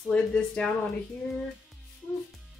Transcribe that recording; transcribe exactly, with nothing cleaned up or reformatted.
Slid this down onto here.